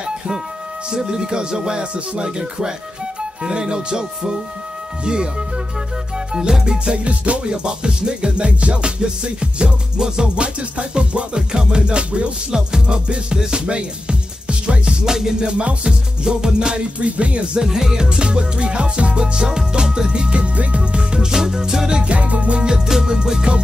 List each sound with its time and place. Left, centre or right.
0.9 s music: right
3.2 s speech: right
5.0 s music: right
7.1 s music: right
7.4 s music: right
14.9 s music: centre
15.4 s music: right
16.7 s music: right
17.6 s music: centre
21.9 s music: right
22.8 s music: centre